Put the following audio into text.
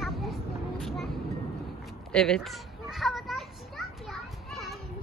Evet. Havadan çıkacak ya.